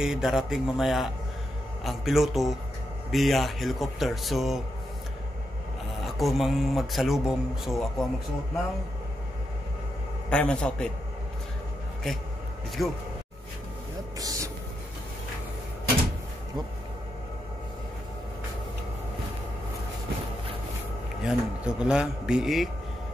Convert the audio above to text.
Darating mamaya ang piloto via helicopter. So ako mang magsalubong. So ako ang magsuot ng fireman's outfit. Okay, let's go. Yeps. Whoop. Yan, ito pala, BE.